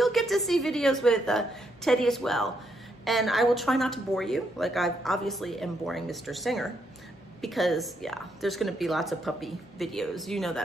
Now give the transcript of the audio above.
You'll get to see videos with Teddy as well. And I will try not to bore you, like I obviously am boring Mr. Singer, because yeah, there's gonna be lots of puppy videos. You know that.